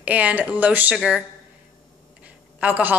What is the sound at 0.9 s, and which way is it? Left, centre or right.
Speech, centre.